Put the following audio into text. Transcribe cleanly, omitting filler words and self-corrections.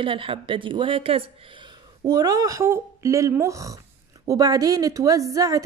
الحبة دي، وهكذا. وراحوا للمخ، وبعدين اتوزعت.